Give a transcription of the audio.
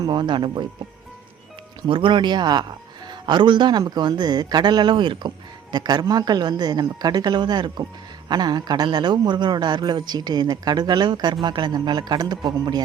நம்ம வந்து அனுபவிப்போம். முருகனுடைய அருள் தான் நமக்கு வந்து கடலளவு இருக்கும். இந்த கர்மாக்கள் வந்து நம்ம கடுகளவு தான் இருக்கும். ஆனால் கடல் அளவு முருகனோட அருளை வச்சுக்கிட்டு இந்த கடுகளவு கர்மாக்களை நம்மளால் கடந்து போக முடியாது.